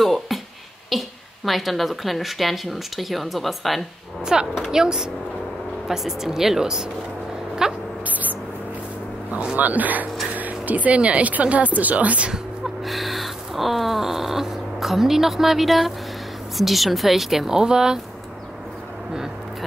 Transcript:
So, mache ich dann da so kleine Sternchen und Striche und sowas rein. So, Jungs, was ist denn hier los? Komm. Oh Mann, die sehen ja echt fantastisch aus. Oh. Kommen die nochmal wieder? Sind die schon völlig Game Over? Hm, keine